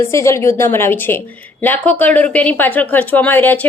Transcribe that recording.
સે જલ યોજના બનાવી છે. લાખો કરોડો રૂપિયાની પાછળ ખર્ચવામાં આવી રહ્યા છે.